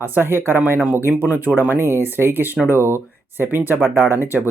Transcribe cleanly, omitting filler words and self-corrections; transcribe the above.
అసహ్యకరమైన ముగింపును చూడమని శ్రీకృష్ణుడు శపించబడ్డాడని చెబుతారు.